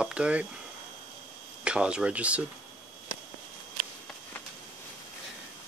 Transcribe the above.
Update. Car's registered.